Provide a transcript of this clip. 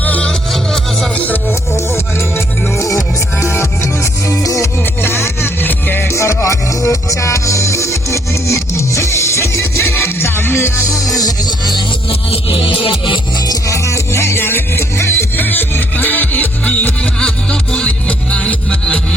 สำรวยลูกสาวก็สวยแกงอร่อยถูกใจ จำลาและอย่าลืมไป อีกนานก็คงได้พบกันใหม่